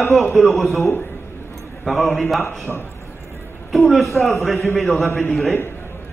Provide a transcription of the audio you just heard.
Amor Doloroso par Early March. Tout le sas résumé dans un pédigré.